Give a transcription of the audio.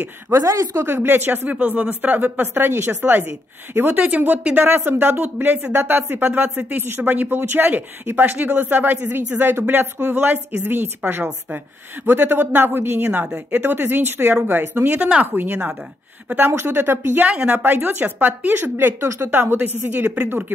Вы знаете, сколько их, блядь, сейчас выползло по стране, сейчас лазит? И вот этим вот пидорасам дадут, блядь, дотации по 20 тысяч, чтобы они получали, и пошли голосовать, извините, за эту блядскую власть. Извините, пожалуйста. Вот это вот нахуй мне не надо. Это вот, извините, что я ругаюсь, но мне это нахуй не надо. Потому что вот эта пьянь, она пойдет сейчас, подпишет, блядь, то, что там вот эти сидели придурки.